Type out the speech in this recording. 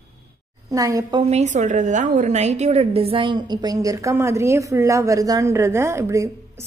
நான் எப்போவுமே சொல்கிறது தான், ஒரு நைட்டியோட டிசைன் இப்போ இங்கே இருக்க மாதிரியே ஃபுல்லாக வருதான்றதை இப்படி.